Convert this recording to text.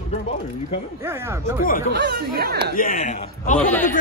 Grand Ballroom. You coming? Yeah. Come on, come on. Yeah. Yeah. I love that.